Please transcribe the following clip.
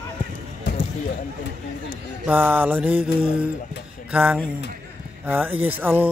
បាទឥឡូវនេះគឺខាង XSL។